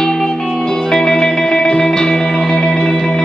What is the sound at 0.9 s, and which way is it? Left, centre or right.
Music, centre.